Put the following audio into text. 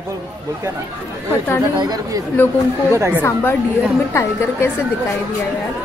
पता नहीं लोगों को सांभर डियर में टाइगर कैसे दिखाई दिया यार।